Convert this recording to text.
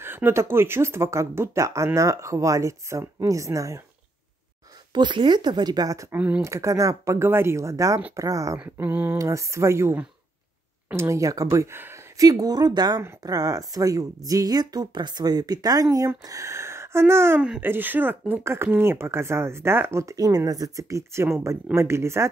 Но такое чувство, как будто она хвалится. Не знаю. После этого, ребят, как она поговорила, да, про свою якобы фигуру, да, про свою диету, про свое питание, она решила, ну, как мне показалось, да, вот именно зацепить тему мобилизации.